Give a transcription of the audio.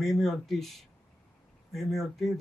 Mimi Ortiz. Mimi Ortiz.